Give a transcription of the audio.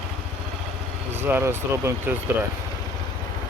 Зараз зробимо тест-драйв.